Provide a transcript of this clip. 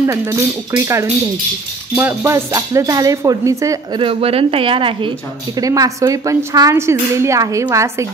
दणदणून उकळी काढून घ्यायची. मग बस आपलं झालंय फोडणीचं वरण तयार आहे. इकडे मासोळी पण छान शिजलेली आहे, वास.